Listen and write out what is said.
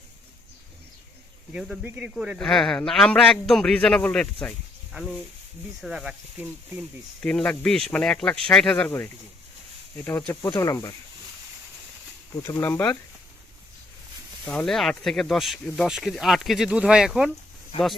যেহেতু বিক্রি করে দেবো। হ্যাঁ, না, আমরা একদম রিজনেবল রেট চাই। আমি 20,000 রাখছি, তিন পিস। 3 লাখ 20, মানে 1,60,000 করে। জি। এটা হচ্ছে প্রথম নাম্বার। প্রথম নাম্বার। তাহলে 8 থেকে 10 কেজি, 8 কেজি দুধ হয় এখন 10।